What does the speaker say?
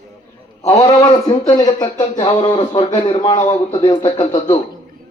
ಅವರವರ ಚಿಂತನೆಗೆ ತಕ್ಕಂತೆ ಅವರವರ ಸ್ವರ್ಗ ನಿರ್ಮಾಣವಾಗುತ್ತದೆ ಅಂತಕ್ಕಂಥದ್ದು.